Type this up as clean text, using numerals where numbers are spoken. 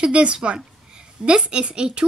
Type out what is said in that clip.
To this one. This is a